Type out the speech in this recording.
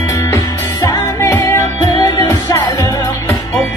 Ça met un peu de chaleur.